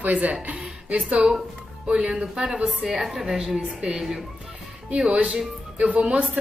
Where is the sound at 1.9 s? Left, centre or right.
Right.